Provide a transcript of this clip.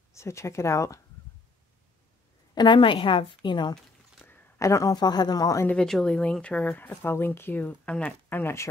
So check it out. And I might have, you know, I don't know if I'll have them all individually linked or if I'll link you. I'm not sure.